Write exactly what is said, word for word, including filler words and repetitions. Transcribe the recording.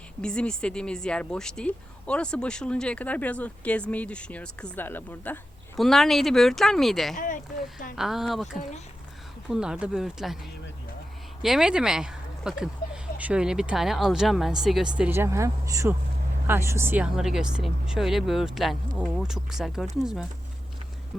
Bizim istediğimiz yer boş değil. Orası boşalıncaya kadar biraz gezmeyi düşünüyoruz kızlarla burada. Bunlar neydi? Böğürtlen miydi? Evet, böğürtlen. Aa bakın. Şöyle. Bunlar da böğürtlen. Yemedi mi? Bakın şöyle bir tane alacağım, ben size göstereceğim hem şu. Ha şu siyahları göstereyim. Şöyle böğürtlen. Oo çok güzel, gördünüz mü?